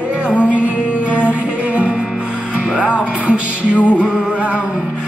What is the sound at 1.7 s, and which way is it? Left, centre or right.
Music, right.